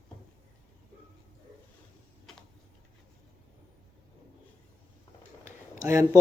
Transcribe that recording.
Ayan po.